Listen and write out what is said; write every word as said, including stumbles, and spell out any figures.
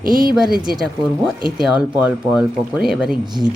এইবারে যেটা করব, এতে অল্প অল্প অল্প করে এবারে ঘি।